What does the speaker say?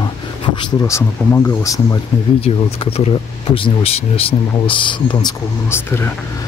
В прошлый раз она помогала снимать мне видео, вот, которое поздней осенью я снимал из Донского монастыря.